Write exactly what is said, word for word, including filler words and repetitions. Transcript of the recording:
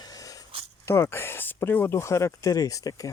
Так, з приводу характеристики.